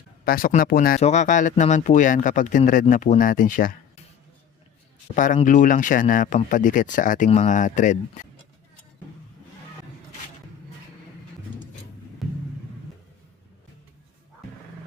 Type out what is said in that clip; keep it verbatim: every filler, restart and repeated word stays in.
Pasok na po na. So kakalat naman po yan kapag tinread na po natin siya. Parang glue lang siya na pampadikit sa ating mga thread.